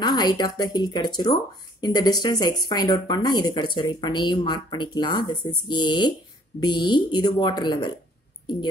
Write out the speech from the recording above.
Height of the hill கிடைச்சிரும். இந்த distance X find out பண்ணால் இது கிடைச்சிரும். இப்போ நேம் மார்க் பண்ணிக்கலாம். This is A, B, இது வாட்டர் லெவல். இங்கே.